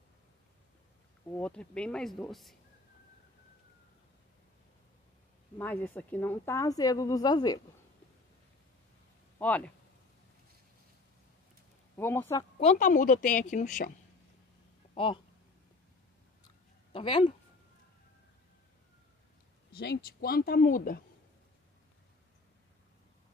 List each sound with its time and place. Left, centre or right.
1.4 s speech: centre
5.6 s speech: centre
9.4 s speech: centre
12.0 s speech: centre
12.5 s a woman's voice: left
15.0 s speech: left
16.9 s speech: left
19.7 s a woman's voice: left